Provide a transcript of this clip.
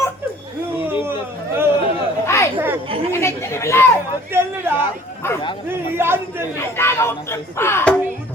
ஏய், என்னை தெரியவில்லை. தெரியலடா, யாரும் தெரியல. நன்றாக உற்றுப்பார்.